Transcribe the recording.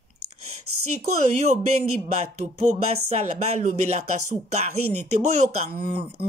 Sikoyo yo obengi bato mpo basala balobelaka su Karine te. Boyoka.